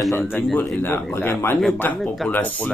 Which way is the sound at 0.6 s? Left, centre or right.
Left.